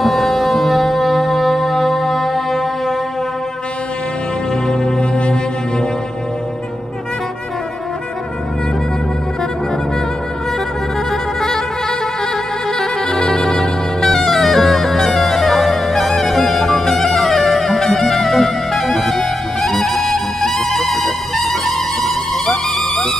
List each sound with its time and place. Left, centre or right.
0.0 s music: centre
4.6 s music: centre
5.1 s music: left
11.1 s music: centre
12.7 s music: centre